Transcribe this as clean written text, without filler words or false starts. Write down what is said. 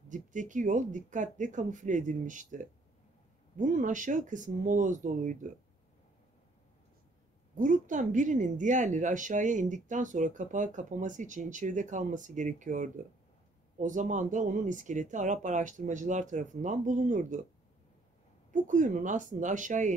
Dipteki yol dikkatle kamufle edilmişti. Bunun aşağı kısmı moloz doluydu. Gruptan birinin diğerleri aşağıya indikten sonra kapağı kapaması için içeride kalması gerekiyordu. O zaman da onun iskeleti Arap araştırmacılar tarafından bulunurdu. Bu kuyunun aslında aşağıya